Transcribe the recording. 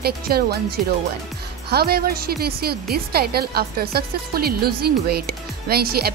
Architecture 101. However, she received this title after successfully losing weight when she